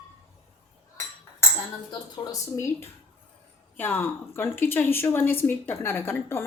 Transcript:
त्यानंतर थोडंसं मीठ, या कणकीच्या हिशोबानेच मीठ टाकणार आहे, कारण.